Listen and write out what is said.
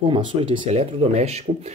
Informações desse eletrodoméstico.